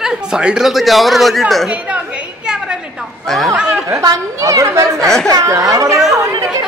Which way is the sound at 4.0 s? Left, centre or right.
Right.